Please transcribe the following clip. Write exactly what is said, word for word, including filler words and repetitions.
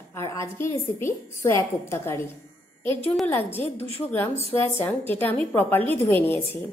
আর আজকের recipe soya kofta কারি। এর জন্য লাগছে দুশো গ্রাম সয়া চাঙ্ক, যেটা আমি প্রপারলি ধুয়ে নিয়েছি।